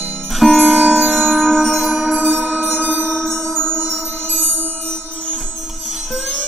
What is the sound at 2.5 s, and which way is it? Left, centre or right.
Music, centre.